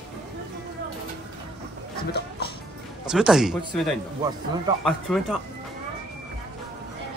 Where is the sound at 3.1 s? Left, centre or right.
Centre.